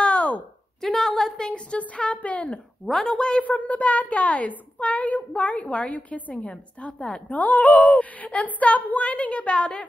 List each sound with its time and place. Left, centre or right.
0.0 s a sound: left
0.8 s a woman's voice: centre
1.4 s a woman's voice: left
2.9 s a woman's voice: centre
3.4 s a woman's voice: left